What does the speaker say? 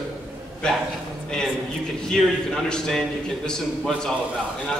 Back. And you can hear, you can understand, you can listen what it's all about. And